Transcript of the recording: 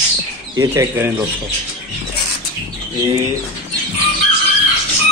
ये चेक करें दोस्तों, ये।